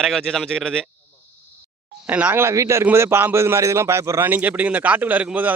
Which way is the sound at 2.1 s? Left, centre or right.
Right.